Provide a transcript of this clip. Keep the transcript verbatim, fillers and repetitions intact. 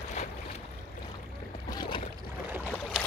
(no speech)